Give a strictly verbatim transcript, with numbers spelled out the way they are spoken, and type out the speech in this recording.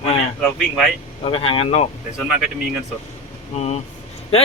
วันนี้เราวิ่งไว้ เราไปหางานนอก แต่ส่วนมากก็จะมีเงินสด อืม